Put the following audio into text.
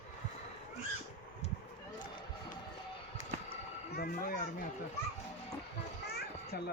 दमलो यार मी आता. चला.